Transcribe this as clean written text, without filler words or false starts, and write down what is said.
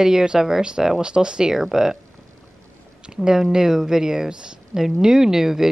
Videos of her, so we'll still see her, but no new videos. No new, new videos.